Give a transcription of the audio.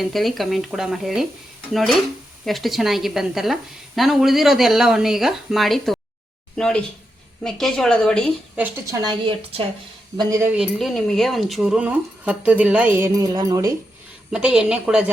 ಅಂತೇಳಿ ಕಮೆಂಟ್ ಕೂಡ ಮಾಡಿ ಹೇಳಿ. ನೋಡಿ, ಎಷ್ಟು ಚೆನ್ನಾಗಿ ಬಂತಲ್ಲ. ನಾನು ಉಳಿದಿರೋದೆಲ್ಲವನ್ನು ಈಗ ಮಾಡಿ ನೋಡಿ, ಮೆಕ್ಕೆಜೋಳದ ವಡಿ ಎಷ್ಟು ಚೆನ್ನಾಗಿ ಎಷ್ಟು ಬಂದಿದ್ದಾವೆ. ಎಲ್ಲಿಯೂ ನಿಮಗೆ ಒಂಚೂರು ಹತ್ತೋದಿಲ್ಲ, ಏನೂ ಇಲ್ಲ ನೋಡಿ. ಮತ್ತು ಎಣ್ಣೆ ಕೂಡ.